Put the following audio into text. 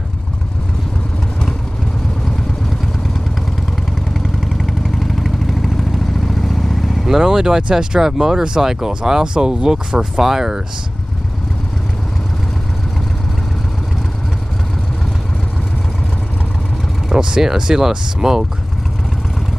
Not only do I test drive motorcycles, I also look for fires. I don't see it. I see a lot of smoke.